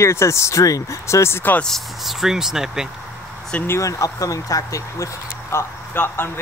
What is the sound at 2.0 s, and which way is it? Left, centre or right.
Speech, centre.